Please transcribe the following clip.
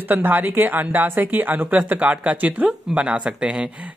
स्तनधारी के अंडाशय की अनुप्रस्थ काट का चित्र बना सकते हैं।